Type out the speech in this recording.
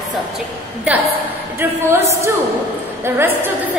Subject does. It refers to the rest of the